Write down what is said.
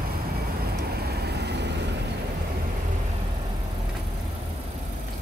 (no speech)